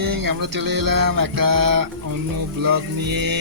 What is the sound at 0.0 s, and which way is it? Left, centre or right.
Speech, right.